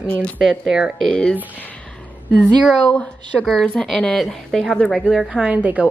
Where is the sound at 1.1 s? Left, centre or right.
Centre.